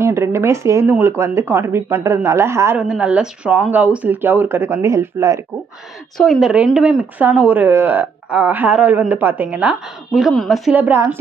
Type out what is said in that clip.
ரெண்டுமே சேர்ந்து உங்களுக்கு வந்து கான்ட்ரிபியூட் பண்ணுறதுனால ஹேர் வந்து நல்லா ஸ்ட்ராங்காகவும் சில்கியாகவும் இருக்கிறதுக்கு வந்து ஹெல்ப்ஃபுல்லாக இருக்கும். ஸோ இந்த ரெண்டுமே மிக்ஸான ஒரு ஹேர் ஆயில் வந்து பார்த்தீங்கன்னா உங்களுக்கு சில பிராண்ட்ஸ்.